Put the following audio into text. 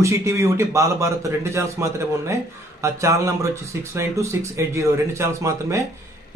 ఖుషి TV ఒకటి, బాలభారత్ రెండు channels మాత్రమే ఉన్నాయి. ఆ ఛానల్ నెంబర్ వచ్చి 692, 680, రెండు ఛానల్స్ మాత్రమే.